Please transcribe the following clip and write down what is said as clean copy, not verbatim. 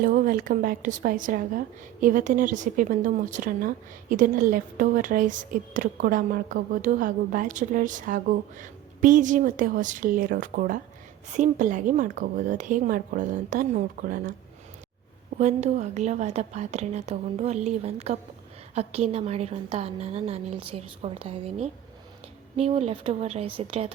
Hello, welcome back to Spice Raga. ಇವತ್ತಿನ recipe ಬಂದು ಮೊಸರನ್ನ. ಇದನ್ನು left over rice ಇದ್ದರೂ ಕೂಡ ಮಾಡ್ಕೋಬೋದು, ಹಾಗೂ ಬ್ಯಾಚುಲರ್ಸ್ ಹಾಗೂ PG ಮತ್ತು ಹಾಸ್ಟೆಲಲ್ಲಿರೋರು ಕೂಡ ಸಿಂಪಲ್ಲಾಗಿ ಮಾಡ್ಕೋಬೋದು. ಅದು ಹೇಗೆ ಮಾಡ್ಕೊಳ್ಳೋದು ಅಂತ ನೋಡ್ಕೊಳ್ಳೋಣ. ಒಂದು ಅಗಲವಾದ ಪಾತ್ರೆನ ತೊಗೊಂಡು ಅಲ್ಲಿ 1 ಕಪ್ ಅಕ್ಕಿಯಿಂದ ಮಾಡಿರುವಂಥ ಅನ್ನನ ನಾನಿಲ್ಲಿ ಸೇರಿಸ್ಕೊಳ್ತಾ ಇದ್ದೀನಿ. ನೀವು left over rice ಇದ್ದರೆ.